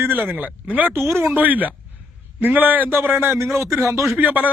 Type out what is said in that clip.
ചെയ്തില്ല. നിങ്ങളെ ടൂർ കൊണ്ടുപോയില്ല. നിങ്ങളെ എന്താ പറയണേ, നിങ്ങളെ ഒത്തിരി സന്തോഷിപ്പിക്കാൻ പല.